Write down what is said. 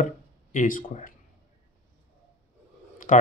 A square.